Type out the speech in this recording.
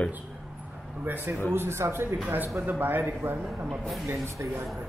वैसे तो उस हिसाब से as per the buyer requirement हम अपना ब्लेंड्स तैयार करते हैं।